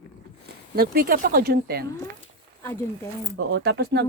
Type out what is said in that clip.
Nag-pick up ako June 10. Ah, June 10. Oo, tapos.